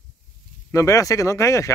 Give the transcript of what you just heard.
Não beira seca não que vai enganchar.